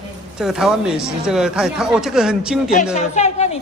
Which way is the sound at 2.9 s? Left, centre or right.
Left.